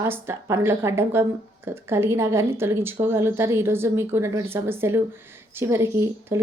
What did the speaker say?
కాస్త పనులకు అడ్డంకం కలిగినా కానీ తొలగించుకోగలుగుతారు. ఈరోజు మీకు ఉన్నటువంటి సమస్యలు చివరికి.